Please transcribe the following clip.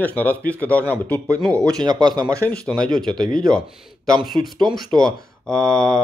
Конечно, расписка должна быть. Тут, ну, очень опасное мошенничество, найдете это видео. Там суть в том, что